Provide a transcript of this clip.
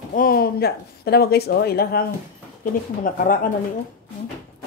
Oh, nya. Tanawa guys, oh, ilahang kini ko mga karaan na ni oh.